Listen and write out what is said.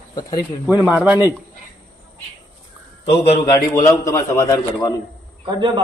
પથારી ફેરવી. કોઈને મારવા નહીં. તો હું કરું, ગાડી બોલાવું, તમારે સમાધાન કરવાનું. કરજો.